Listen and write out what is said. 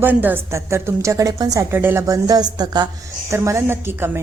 बंद असतात. तर तुमच्याकडे पण सॅटर्डेला बंद असतं का? तर मला नक्की कमेंट.